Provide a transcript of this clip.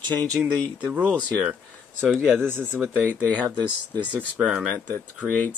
Changing the rules here. So yeah, this is what they have this experiment that creates.